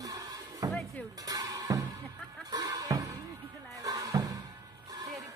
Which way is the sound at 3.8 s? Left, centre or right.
Right.